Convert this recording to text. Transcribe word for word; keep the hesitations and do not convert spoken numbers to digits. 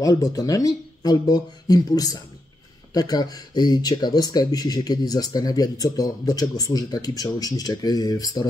Albo tonami, albo impulsami. Taka ciekawostka, jakbyście się kiedyś zastanawiali, co to, do czego służy taki przełączniczek w